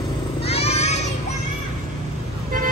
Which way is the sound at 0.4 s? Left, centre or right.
Left.